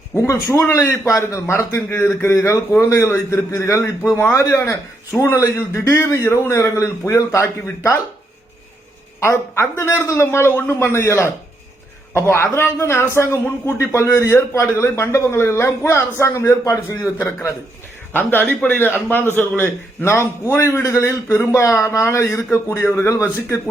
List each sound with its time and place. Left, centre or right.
0.1 s a man's voice: left
0.7 s a man's voice: left
4.2 s a man's voice: left
9.2 s a man's voice: left